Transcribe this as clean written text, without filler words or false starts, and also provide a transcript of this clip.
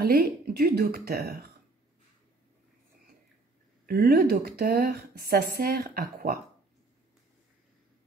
Parler du docteur. Le docteur, ça sert à quoi?